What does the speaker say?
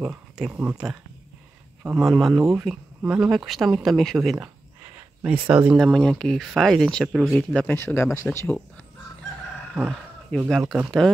Ó, o tempo como tá formando uma nuvem, mas não vai custar muito também chover não. Mas solzinho da manhã que faz, a gente aproveita e dá pra enxugar bastante roupa. Ó, e o galo cantando.